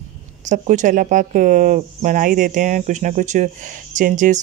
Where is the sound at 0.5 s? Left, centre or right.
Right.